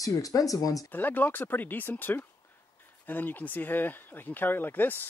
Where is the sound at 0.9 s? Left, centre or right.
Left.